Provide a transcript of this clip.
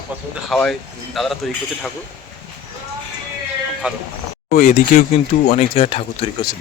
কত হাওয়ায় দাদারা তৈরি করছে ঠাকুর, ভালো। তো এদিকেও কিন্তু অনেক জায়গায় ঠাকুর তৈরি করছে।